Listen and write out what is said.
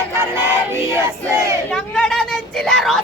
ഞങ്ങളുടെ നെഞ്ചിലെ.